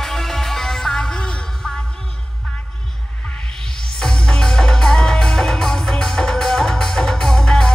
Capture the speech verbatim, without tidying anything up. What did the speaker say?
(no speech)